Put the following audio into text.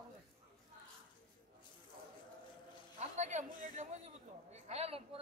আর নাকি মুই এটা মই দিব তো খায়ালাম।